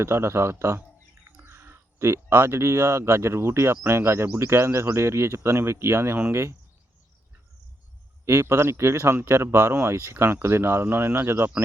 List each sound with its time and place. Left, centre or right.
0.0 s speech: right
8.2 s speech: right